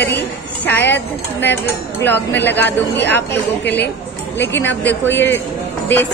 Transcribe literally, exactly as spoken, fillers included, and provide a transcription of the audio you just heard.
शायद मैं ब्लॉग में लगा दूंगी आप लोगों के लिए, लेकिन अब देखो ये देसी।